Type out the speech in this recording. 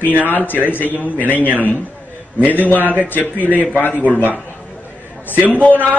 செப்பினால் சிலை செய்யும் வினைஞனும் மெதுவாக செப்பிலே பாதி கொள்வான். செம்போனால்.